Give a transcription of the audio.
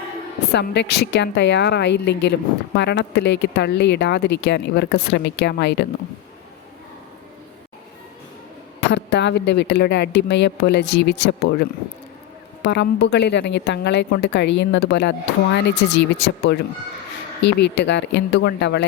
സംരക്ഷിക്കാൻ തയ്യാറായില്ലെങ്കിലും മരണത്തിലേക്ക് തള്ളിയിടാതിരിക്കാൻ ഇവർക്ക് ശ്രമിക്കാമായിരുന്നു. ഭർത്താവിന്റെ വീട്ടിലൊരു അടിമയെപ്പോലെ ജീവിച്ചപ്പോഴും പറമ്പുകളിലിറങ്ങി തങ്ങളെക്കൊണ്ട് കഴിയുന്നത് പോലെ അധ്വാനിച്ച് ജീവിച്ചപ്പോഴും ഈ വീട്ടുകാർ എന്തുകൊണ്ടവളെ